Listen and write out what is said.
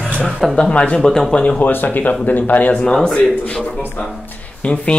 Tá tudo arrumadinho, botei um paninho roxo aqui pra poder limpar as mãos. Tá preto, só pra constar. Enfim.